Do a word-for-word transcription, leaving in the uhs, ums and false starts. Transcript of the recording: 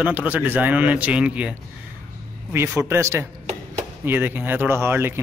ना थोड़ा सा डिज़ाइन उन्होंने चेंज किया है। ये फुट रेस्ट है, ये देखें है थोड़ा हार्ड लेकिन।